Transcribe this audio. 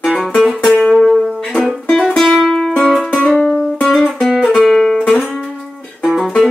(no speech)